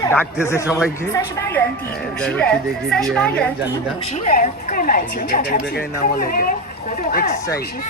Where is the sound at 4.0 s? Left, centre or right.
Left.